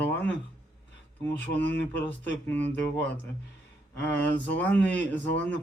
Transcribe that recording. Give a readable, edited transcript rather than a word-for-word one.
Зелених, тому що вони не перестають мене дивувати. Зелена.